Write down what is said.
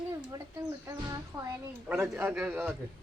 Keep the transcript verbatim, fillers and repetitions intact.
ഇവിടത്തെ കിട്ടണ കോയല. അവിടെ ആക്ക്, ആക്ക്.